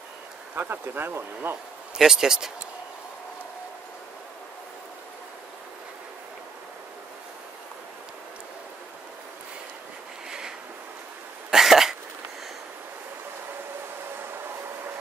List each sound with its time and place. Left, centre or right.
0.6 s speech: right
2.0 s speech: centre
11.5 s cough: centre